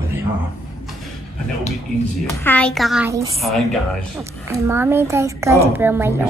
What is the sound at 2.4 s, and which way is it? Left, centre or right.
A woman's voice, centre.